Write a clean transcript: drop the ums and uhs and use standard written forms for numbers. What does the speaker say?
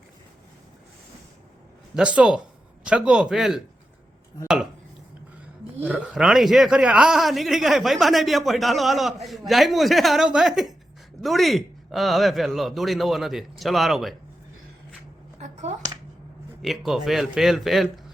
દસો, છગ્ગો, fail. હાલો, રાણી છે ખરી. હા, નીકળી ગઈ. ભાઈ બાને 2 પોઈન્ટ. હાલો હાલો, જાયમું છે આરવભાઈ. દોડી, હા, હવે ફેલ. લો, દોડી નવો નથી. ચલો આરવભાઈ. આખો. એકો, fail, fail, fail.